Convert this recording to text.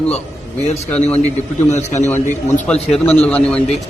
Mayers కానివ్వండి, deputy Mayers కానివ్వండి, municipal చైర్మన్లు కానివ్వండి.